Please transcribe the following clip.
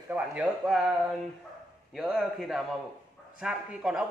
Các bạn nhớ khi nào mà sát cái con ốc.